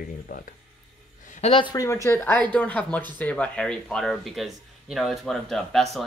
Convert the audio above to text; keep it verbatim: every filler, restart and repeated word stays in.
Reading the book. And that's pretty much it. I don't have much to say about Harry Potter because, you know, it's one of the best-selling